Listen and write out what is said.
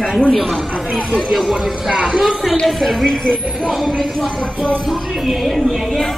Ho nneɛma afei so yɛwɔ ne saa. Wholesalers and retailers, wɔn a wɔbɛtu akɔtɔ wofiri mmeaeɛ mmeaeɛ.